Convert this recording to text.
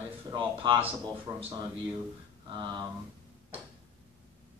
If at all possible, from some of you.